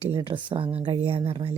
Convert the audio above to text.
Dress വാങ്ങാൻ കഴിയുകയെന്ന് പറഞ്ഞാൽ.